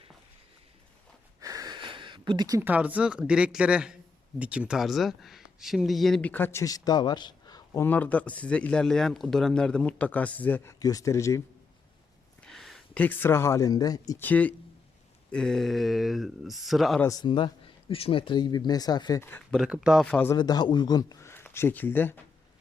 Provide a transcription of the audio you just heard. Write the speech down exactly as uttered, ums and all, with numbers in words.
Bu dikim tarzı direklere dikim tarzı. Şimdi yeni birkaç çeşit daha var. Onları da size ilerleyen dönemlerde mutlaka size göstereceğim. Tek sıra halinde iki e, sıra arasında üç metre gibi bir mesafe bırakıp daha fazla ve daha uygun şekilde.